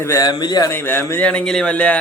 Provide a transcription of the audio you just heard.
Family ആണെങ്കിൽ വല്ല.